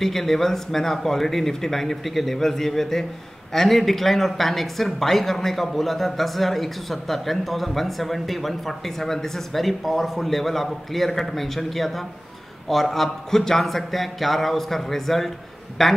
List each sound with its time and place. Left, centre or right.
0.0 s speech: centre